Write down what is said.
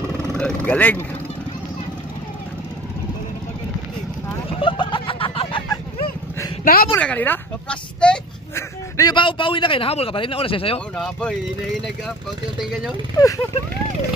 Galing. Nahabol ka kanina? Plastic! Hindi, pauwi na kayo. Nahabol ka pa rin. Nauna siya sa'yo. Oo, nahabol. Hinahinay ka. Kaunti-unti ganyan.